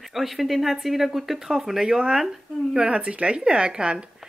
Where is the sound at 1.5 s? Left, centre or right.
Centre.